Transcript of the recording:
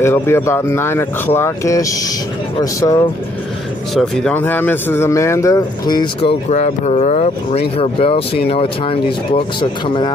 It'll be about 9 o'clock-ish or so. So if you don't have Mrs. Amanda, please go grab her up, ring her bell so you know what time these books are coming out.